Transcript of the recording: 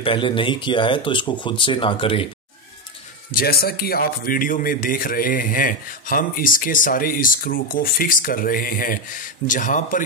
पहले नहीं किया है तो इसको खुद से ना करें। जैसा कि आप वीडियो में देख रहे हैं, हम इसके सारे स्क्रू को फिक्स कर रहे हैं। जहां पर।